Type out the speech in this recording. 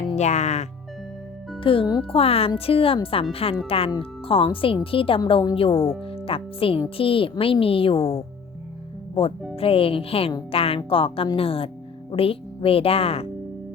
ญญา ถึงความเชื่อมสัมพันธ์กันของสิ่งที่ดำรงอยู่กับสิ่งที่ไม่มีอยู่ บทเพลงแห่งการก่อกำเนิด ฤกเวดา